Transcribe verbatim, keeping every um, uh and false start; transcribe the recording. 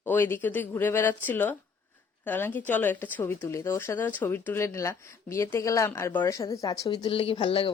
ও এদিকে ওদিক ঘুরে বেড়াচ্ছিল, তাহলে কি চলো একটা ছবি তুলি। তো ওর সাথেও ছবি তুলে নিলাম। বিয়েতে গেলাম আর বরের সাথে চা ছবি তুললে কি ভালো লাগে?